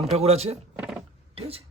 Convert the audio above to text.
ঠাকুর আছে, ঠিক আছে।